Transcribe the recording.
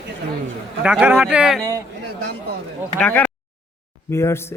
ঢাকার হাটে ঢাকার ভিউয়ার্স।